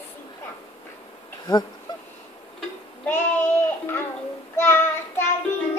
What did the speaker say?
בערוגת הגינה.